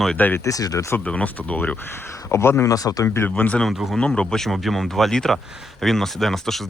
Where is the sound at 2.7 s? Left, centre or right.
Left.